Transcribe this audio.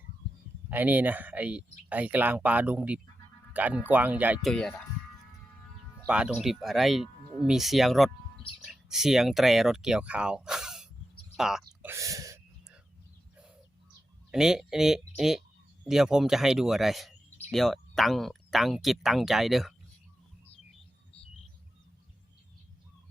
ไอ้นี่นะ ไอ้กลางป่าดงดิบ กันกว้างใหญ่จุยอะไร ป่าดงดิบอะไร มีเสียงรถ เสียงแตรรถเกี่ยวข้าว อันนี้ เดี๋ยวผมจะให้ดูอะไร เดี๋ยวตั้งจิตตั้งใจเด้อ